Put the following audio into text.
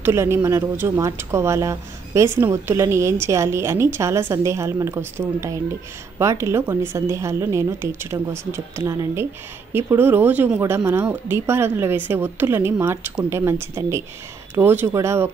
ఒత్తులని మనం రోజు మార్చుకోవాలా, వేసిన ఒత్తులని ఏం చేయాలి అని చాలా సందేహాలు మనకు వస్తూ ఉంటాయండి. వాటిల్లో కొన్ని సందేహాలు నేను తీర్చడం కోసం చెప్తున్నానండి. ఇప్పుడు రోజు కూడా మనం దీపారాధనలో వేసే ఒత్తులని మార్చుకుంటే మంచిదండి. రోజు కూడా.